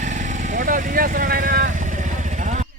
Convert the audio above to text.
ఫోటోలు తీసేస్తున్నాడు ఆయన.